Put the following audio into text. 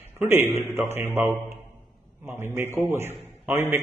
Today we'll be talking about Mommy Makeover. Mommy.